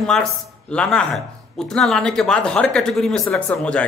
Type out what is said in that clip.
Marks लाना है, उतना लाने के बाद हर कैटेगरी में सिलेक्शन हो जाएगा।